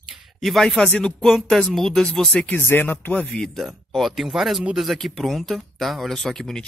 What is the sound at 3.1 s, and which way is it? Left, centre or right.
Speech, left.